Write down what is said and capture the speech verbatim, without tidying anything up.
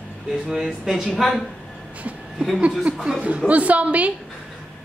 Eso es Ten Shin Han. Tiene muchas cosas, ¿no? Un zombie.